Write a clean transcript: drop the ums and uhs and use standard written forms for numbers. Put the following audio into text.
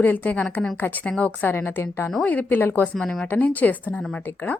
వెళ్తే కనుక నేను ఖచ్చితంగా ఒకసారైనా తింటాను. ఇది పిల్లల కోసం అనమాట నేను చేస్తున్నాను అనమాట ఇక్కడ.